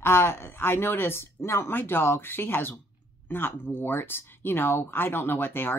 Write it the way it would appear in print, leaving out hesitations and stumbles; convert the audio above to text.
I noticed, now my dog, she has not warts, you know, I don't know what they are.